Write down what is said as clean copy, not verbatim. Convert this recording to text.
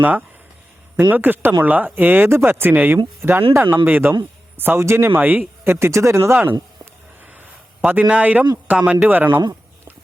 നിങ്ങൾക്കിഷ്ടമുള്ള ഏത് പെറ്റ്സിനെയും രണ്ടെണ്ണം വീതം സൗജന്യമായി എത്തിച്ചു തരുന്നതാണ്. 10,000 കമൻറ്റ് വരണം.